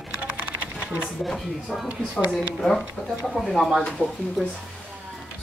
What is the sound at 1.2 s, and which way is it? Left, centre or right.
Speech, centre.